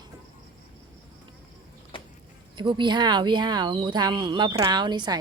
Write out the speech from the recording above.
ไอ้พวกพี่ห้าวพี่ห้าวงูทำมะพร้าวนี่ใส่